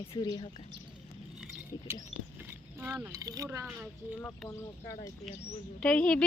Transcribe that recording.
सूर्य हो का तिकडं. आणायची गुरं आणायची, मकवान मग काढायची. तर ही.